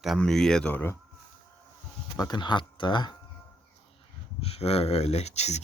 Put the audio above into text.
Büyüğe doğru. Bakın hatta şöyle çizgi.